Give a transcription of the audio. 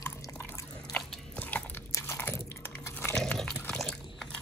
(no speech)